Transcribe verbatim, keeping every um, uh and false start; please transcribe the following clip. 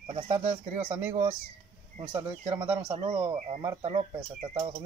Buenas tardes, queridos amigos. Un saludo, quiero mandar un saludo a Marta López hasta Estados Unidos.